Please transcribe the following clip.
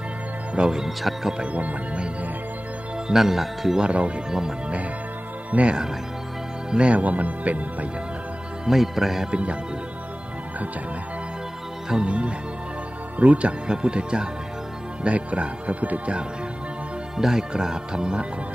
เราเห็นชัดเข้าไปว่ามันไม่แน่ นั่นละคือว่าเราเห็นว่ามันแน่ แน่อะไร แน่ว่ามันเป็นไปอย่างนั้นไม่แปรเป็นอย่างอื่น เข้าใจไหม เท่านี้แหละ รู้จักพระพุทธเจ้าแล้วได้กราบพระพุทธเจ้าแล้ว ได้กราบธรรมะของ